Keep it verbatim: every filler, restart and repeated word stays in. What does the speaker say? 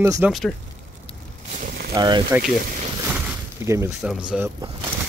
This dumpster? All right, thank you. He gave me the thumbs up.